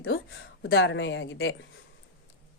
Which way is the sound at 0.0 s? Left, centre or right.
Left.